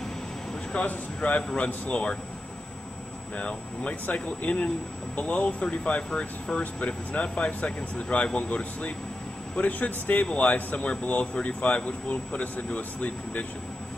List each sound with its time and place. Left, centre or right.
0.8 s speech: left
3.3 s speech: left